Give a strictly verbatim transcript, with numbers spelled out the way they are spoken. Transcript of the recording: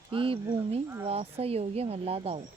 ഈ ഭൂമി വാസയോഗ്യമല്ലാതാവും.